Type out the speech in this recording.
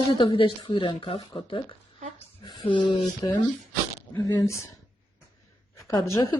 Razie to widać twój rękaw, kotek, w tym, więc w kadrze.